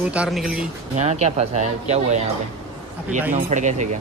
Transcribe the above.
वो तार निकल गई। यहाँ क्या फंसा है, क्या हुआ यहाँ पे? ये इतना उखड़ कैसे गया?